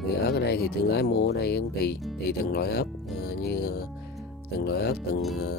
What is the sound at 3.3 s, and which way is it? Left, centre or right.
Music, left.